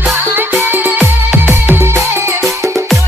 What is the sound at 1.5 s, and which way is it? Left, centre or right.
Music, right.